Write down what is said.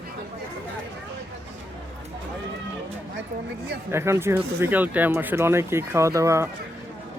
এখন যেহেতু বিকাল টাইম, আসলে অনেকেই খাওয়া দাওয়া।